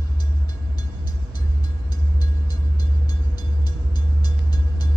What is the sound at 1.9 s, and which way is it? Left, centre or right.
Train, centre.